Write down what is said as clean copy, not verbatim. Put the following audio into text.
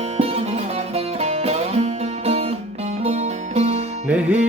Nehir.